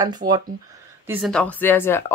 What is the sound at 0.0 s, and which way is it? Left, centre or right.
Speech, centre.